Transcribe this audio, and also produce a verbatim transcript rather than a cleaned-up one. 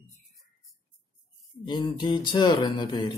Integer എന്ന പേരിൽ.